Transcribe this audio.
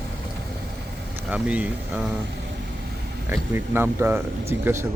আমি এক মিনিট নামটা জিজ্ঞাসা।